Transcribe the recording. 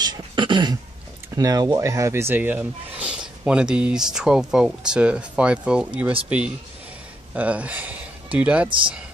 Now what I have is a one of these 12 volt to 5 volt USB doodads.